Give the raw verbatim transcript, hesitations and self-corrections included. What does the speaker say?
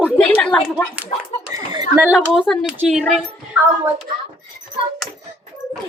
Nalabusan. Nalabusan ni Chiri. Awat.